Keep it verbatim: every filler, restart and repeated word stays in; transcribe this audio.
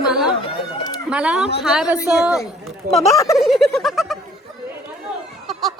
मला मला फार असं मामा.